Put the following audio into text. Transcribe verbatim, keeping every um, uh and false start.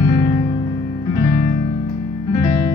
(no speech)